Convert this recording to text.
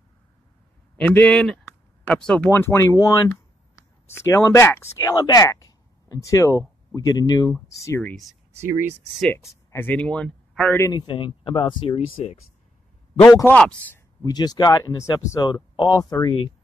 And then episode 121, scaling back, scaling back until we get a new series. Series 6. Has anyone heard anything about Series 6? Goldclops. We just got in this episode all three.